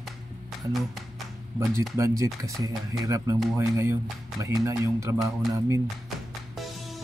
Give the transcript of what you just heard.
Ano, budget-budget kasi hirap ng buhay ngayon. Mahina yung trabaho namin.